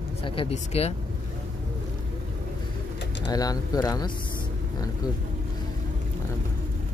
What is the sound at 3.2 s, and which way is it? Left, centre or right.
Speech, centre.